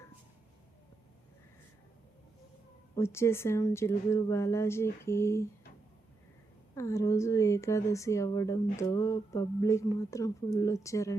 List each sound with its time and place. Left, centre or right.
2.9 s a woman's voice: centre
6.7 s a woman's voice: centre